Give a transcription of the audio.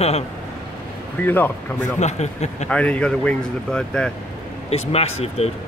You laugh coming off. No. And then you got the wings of the bird there. It's massive, dude.